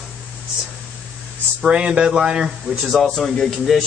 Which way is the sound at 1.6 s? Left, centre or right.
Right.